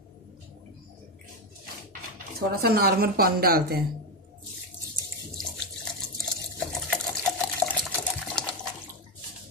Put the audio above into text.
थोड़ा सा नॉर्मल पानी डालते हैं।